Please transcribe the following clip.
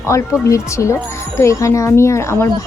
অল্প ভিড় ছিল। তো এখানে আমি আর আমার